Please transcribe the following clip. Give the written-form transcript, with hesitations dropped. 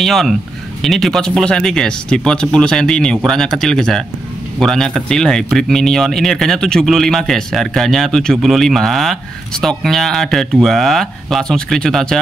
Minion. Ini di pot 10 cm guys, di pot 10 cm ini ukurannya kecil guys ya. Ukurannya kecil, hybrid minion. Ini harganya 75 guys, harganya 75. Stoknya ada dua, langsung screenshot aja.